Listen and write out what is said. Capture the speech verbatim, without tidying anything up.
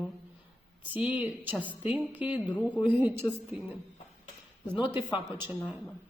Ці частинки другої частини. З ноти фа починаємо.